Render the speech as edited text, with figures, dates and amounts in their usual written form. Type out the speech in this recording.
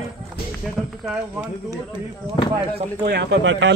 Set हो चुका है। 1 2 3 4 5 सबको यहाँ पर बैठा।